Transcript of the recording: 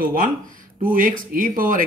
1, 2x e power.